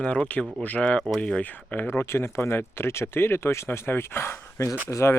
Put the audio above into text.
Років уже, ой-ой-ой, років, напевне, 3-4 точно. Ось навіть він зав'язь.